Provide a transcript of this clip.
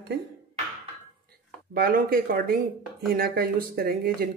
बालों के अकॉर्डिंग हिना का यूज़ करेंगे। जिन।